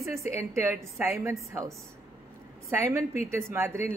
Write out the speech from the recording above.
Jesus entered Simon's house. Simon Peter's mother in